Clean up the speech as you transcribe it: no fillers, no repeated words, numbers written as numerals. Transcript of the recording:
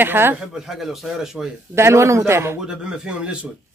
بيحبوا الحاجة القصيرة شوية. ده ألوانه متاحة. موجودة بما فيهم الأسود.